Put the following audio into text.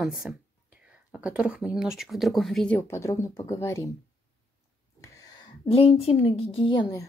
О которых мы немножечко в другом видео подробно поговорим. Для интимной гигиены